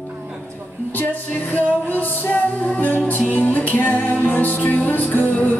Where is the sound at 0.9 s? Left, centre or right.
Left.